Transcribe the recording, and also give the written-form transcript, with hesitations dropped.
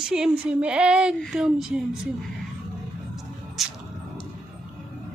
Same same, एकदम same same.